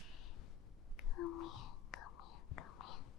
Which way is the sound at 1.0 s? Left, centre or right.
Left.